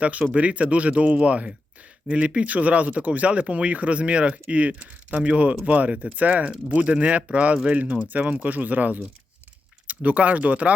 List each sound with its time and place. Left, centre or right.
0.0 s speech: right